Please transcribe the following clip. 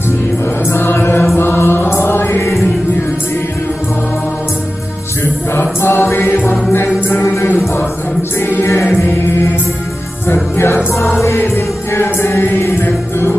ജീവനാളമായി ശുദ്ധാത്മാവേ വന്നെന്നുള്ളിൽ വാസം ചെയ്യണേ. സത്യാത്മാവേ നിത്യതയിലെത്തുവാൻ.